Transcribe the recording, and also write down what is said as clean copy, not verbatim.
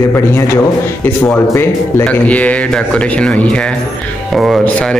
पड़ी हैं जो इस वॉल पे लगेंगी। ये डेकोरेशन हुई है और सारे।